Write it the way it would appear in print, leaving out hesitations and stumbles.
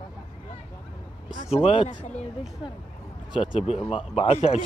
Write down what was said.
استوت؟ خليها بالفرن. بعدها.